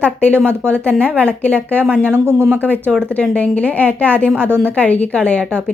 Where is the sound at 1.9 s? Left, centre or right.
Centre.